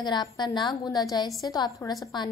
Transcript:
अगर आपका ना गूंदा जाए इससे तो आप थोड़ा सा पानी।